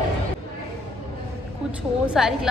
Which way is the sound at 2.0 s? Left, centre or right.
Centre.